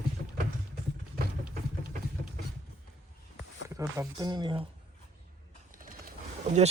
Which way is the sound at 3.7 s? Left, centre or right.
Centre.